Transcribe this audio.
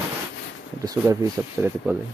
Etu sugar free sob jaga te pa jai.